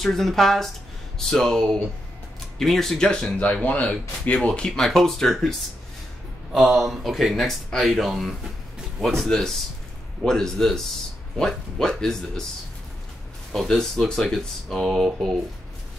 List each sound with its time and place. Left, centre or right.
0.0 s speech: centre
3.1 s speech: centre
13.5 s speech: centre